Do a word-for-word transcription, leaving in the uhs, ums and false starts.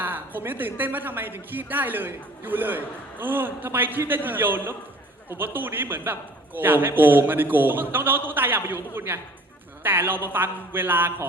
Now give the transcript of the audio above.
ผมยังตื่นเต้นว่าทำไมถึงคีบได้เลย อยู่เลย เออทำไมคีบได้ทีเดียวแล้ว ผมว่าตู้นี้เหมือนแบบ โกง อยากให้ โกงอันนี้โกง น้องๆตุ๊กตาอยากไปอยู่กับพวกคุณไง แต่เรามาฟังเวลาของ